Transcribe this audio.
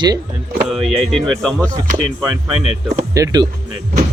18 పెడతాము, 16.5 net. Net. Net.